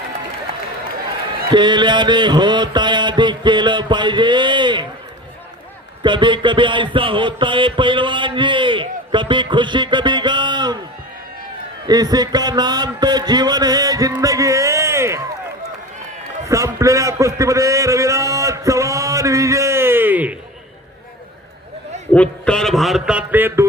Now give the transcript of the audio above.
केल्याने होत आहे, आधी केलं पाहिजे. कभी कभी ऐसा होता है पहलवान जी, कभी खुशी कभी गम, इसी का नाम तो जीवन है, जिंदगी है. संपलेल्या कुस्तीमध्ये रविराज चव्हाण विजय. उत्तर भारतातले.